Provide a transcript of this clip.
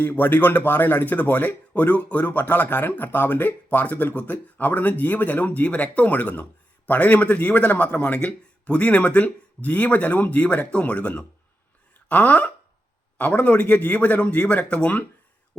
വടികൊണ്ട് പാറയിൽ അടിച്ചതുപോലെ ഒരു പട്ടാളക്കാരൻ കർത്താവിന്റെ പാർശ്വത്തിൽ കുത്ത്, അവിടെ നിന്ന് ജീവജലവും ജീവരക്തവും ഒഴുകുന്നു. പഴയ നിയമത്തിൽ ജീവജലം മാത്രമാണെങ്കിൽ പുതിയ നിയമത്തിൽ ജീവജലവും ജീവരക്തവും ഒഴുകുന്നു. അവിടെ നിന്ന് ഒഴുകിയ ജീവജലവും ജീവരക്തവും.